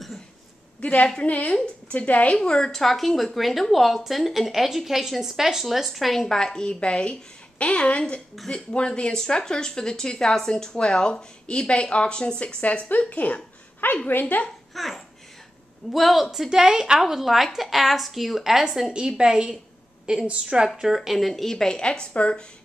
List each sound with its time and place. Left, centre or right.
0.7 s a woman's voice: left
14.7 s laughter: centre
15.9 s a woman's voice: centre